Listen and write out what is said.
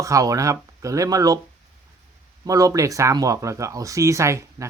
เข้านะครับ ก็เลยมาลบเลข3ออกแล้วก็เอา4ใส่นะ